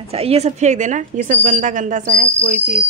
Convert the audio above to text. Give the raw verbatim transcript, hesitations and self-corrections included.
अच्छा ये सब फेंक देना, ये सब गंदा गंदा सा है, कोई चीज़।